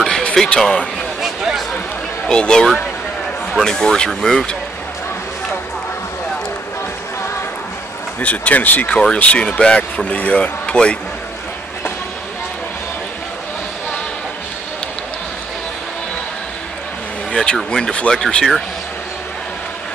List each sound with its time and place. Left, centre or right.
0.2 s speech: centre
1.2 s a sound: centre
2.2 s speech: centre
8.2 s speech: left
17.3 s speech: centre